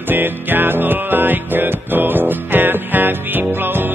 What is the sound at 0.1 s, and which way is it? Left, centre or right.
Music, right.